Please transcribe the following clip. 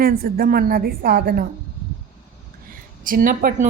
నేను సిద్ధం అన్నది సాధన. చిన్నప్పటి.